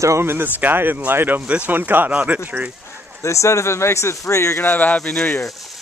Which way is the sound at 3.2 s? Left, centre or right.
Left.